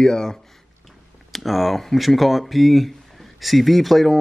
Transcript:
Whatchamacallit, PCV plate on.